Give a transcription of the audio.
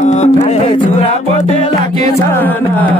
ए चुरा पोते लाकी छन।